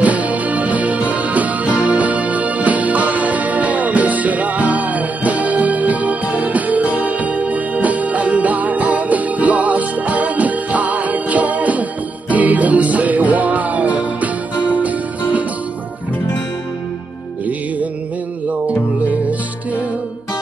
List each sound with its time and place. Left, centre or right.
0.0 s music: right